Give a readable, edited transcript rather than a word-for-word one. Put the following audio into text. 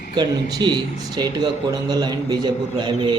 ఇక్కడ నుంచి స్ట్రైట్గా కొడంగల్ అండ్ బీజాపూర్ హైవే.